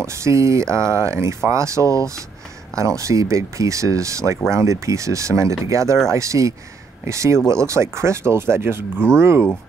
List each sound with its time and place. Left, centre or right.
0.0 s speech: right